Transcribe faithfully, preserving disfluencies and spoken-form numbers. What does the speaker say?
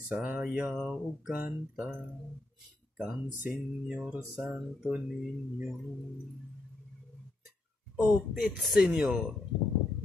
Sayaw ug kanta kang Señor Santo Niño. O Pit Señor.